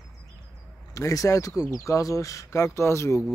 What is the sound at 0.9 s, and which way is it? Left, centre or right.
Speech, left.